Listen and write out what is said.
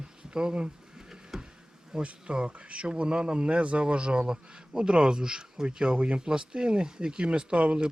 Ставимо ось так, щоб вона нам не заважала. Одразу ж витягуємо пластини, які ми ставили.